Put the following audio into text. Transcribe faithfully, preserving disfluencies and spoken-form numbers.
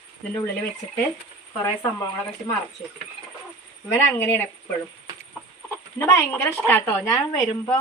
ഇതിന്റെ ഉള്ളിൽ വെച്ചിട്ട് കുറേ സംഭവങ്ങളൊക്കെ വെച്ച് മറച്ചു വെക്കും. ഇവൻ അങ്ങനെയാണ് എപ്പോഴും. എന്നെ ഭയങ്കര ഇഷ്ടാട്ടോ. ഞാൻ വരുമ്പോൾ.